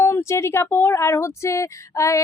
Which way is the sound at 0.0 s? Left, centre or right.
Left.